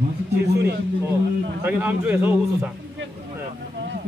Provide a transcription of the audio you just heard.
진순이, 자기는 암주에서 우수상. 네.